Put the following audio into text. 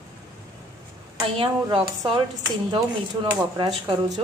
અહીંયા હું રોક સોલ્ટ, સિંધવ મીઠુંનો વપરાશ કરું છું.